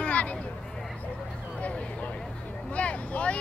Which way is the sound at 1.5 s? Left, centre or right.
Left.